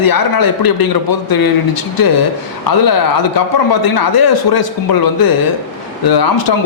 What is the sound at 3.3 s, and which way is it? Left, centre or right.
A man's voice, left.